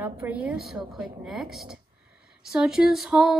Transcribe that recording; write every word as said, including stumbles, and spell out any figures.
Up for you, so click next. So choose home.